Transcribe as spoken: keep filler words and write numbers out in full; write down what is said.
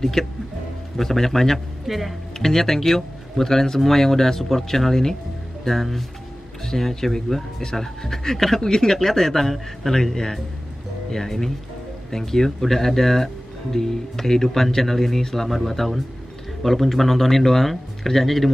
Dikit, gak usah banyak-banyak. Dadah. Intinya thank you buat kalian semua yang udah support channel ini dan khususnya cewek gue. Eh, salah. Karena aku gini nggak kelihatan ya tangan tangan ya. Ya, ini thank you udah ada di kehidupan channel ini selama dua tahun. Walaupun cuma nontonin doang, kerjanya jadi.